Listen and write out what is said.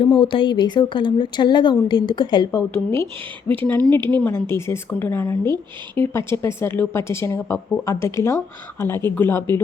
అవుతాయి. వేసవికాలంలో చల్లగా ఉండేందుకు హెల్ప్ అవుతుంది. వీటిని అన్నిటినీ మనం తీసేసుకుంటున్నానండి. ఇవి పచ్చ పెసర్లు, పచ్చశనగపప్పు అర్ధ కిలో, అలాగే గులాబీలు.